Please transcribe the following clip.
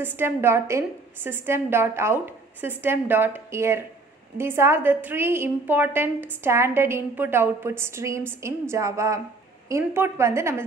System.in, System.out, System.err. These are the three important standard input output streams in Java. Input வந்து நம்ம